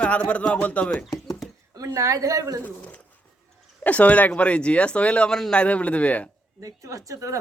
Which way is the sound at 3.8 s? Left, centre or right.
Left.